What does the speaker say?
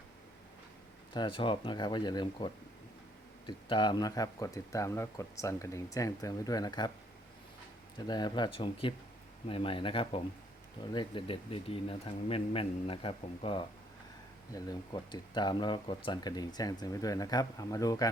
ถ้าชอบนะครับก็อย่าลืมกด ติดตามนะครับ กดติดตามแล้วกดสั่นกระดิ่งแจ้งเตือนไว้ด้วยนะครับ จะได้ไม่พลาดชมคลิปใหม่ ๆ นะครับ ผมตัวเลขเด็ดๆดีๆนะทางแม่นๆนะครับ ผมก็ อย่าลืมกดติดตามแล้วก็กดสั่นกระดิ่งแจ้งเตือนไว้ด้วยนะครับเอามาดูกัน